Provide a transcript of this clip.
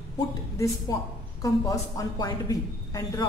Put this compass on point B and draw.